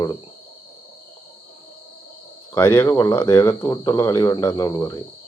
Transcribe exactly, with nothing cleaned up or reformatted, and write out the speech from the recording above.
കാര്യമൊക്കെ കൊള്ളാം, ദേഹത്ത് തൊട്ടുള്ള കളി വേണ്ട എന്നവൾ പറയും.